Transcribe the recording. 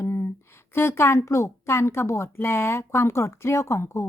คือการปลุกการกบฏและความโกรธเกรี้ยวของคุ